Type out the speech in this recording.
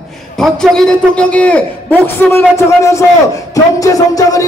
박정희 대통령이 목숨을 바쳐가면서 경제성장을